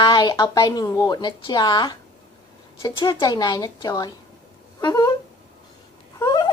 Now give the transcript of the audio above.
เอาไปหนึ่งโหวตนะจ๊ะ ฉันเชื่อใจนายนะจอย